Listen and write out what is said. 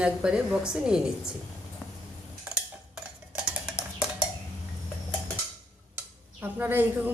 একবারে বক্সে নিয়ে নিচ্ছি। আপনারা এইরকম।